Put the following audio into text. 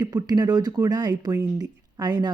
పుట్టినరోజు కూడా అయిపోయింది. అయినా.